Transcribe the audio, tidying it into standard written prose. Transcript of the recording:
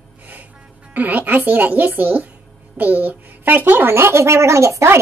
Alright, I see that you see the first panel, and that is where we're going to get started.